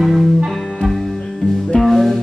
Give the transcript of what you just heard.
You better.